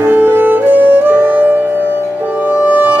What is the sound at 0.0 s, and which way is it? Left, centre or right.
Music, right.